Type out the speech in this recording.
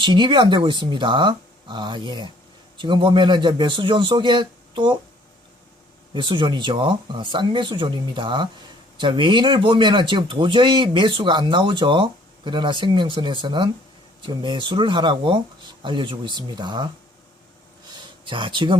진입이 안 되고 있습니다. 아, 예. 지금 보면은 이제 매수존 속에 또 매수존이죠. 쌍매수존입니다. 자, 외인을 보면은 지금 도저히 매수가 안 나오죠. 그러나 생명선에서는 지금 매수를 하라고 알려주고 있습니다. 자, 지금